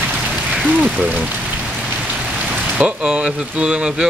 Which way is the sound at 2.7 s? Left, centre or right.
Right.